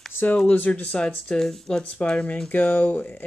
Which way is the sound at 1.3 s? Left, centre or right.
Centre.